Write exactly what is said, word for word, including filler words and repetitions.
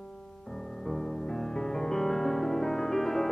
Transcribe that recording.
(no speech)